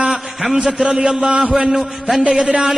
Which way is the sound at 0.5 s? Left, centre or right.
Centre.